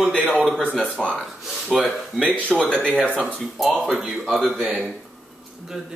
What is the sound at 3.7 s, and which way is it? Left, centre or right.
Speech, centre.